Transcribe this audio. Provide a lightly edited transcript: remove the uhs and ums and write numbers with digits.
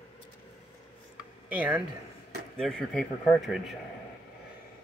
And there's your paper cartridge.